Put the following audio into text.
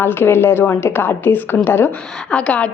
మాల్కి వెళ్ళారు అంటే కార్డ్ తీసుకుంటారు. ఆ కార్డ్.